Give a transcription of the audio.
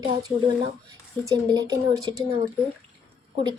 ആ ചൂടുവെള്ളം ഈ ചെമ്പിലേക്ക് തന്നെ ഒഴിച്ചിട്ട് നമുക്ക് കുടിക്കാം.